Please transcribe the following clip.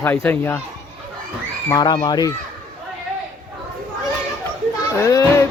થાય છે અહીંયા, મારામારી. એ.